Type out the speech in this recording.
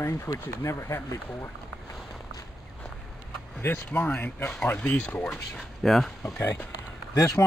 Which has never happened before. This vine are these gourds. Yeah. Okay. This one.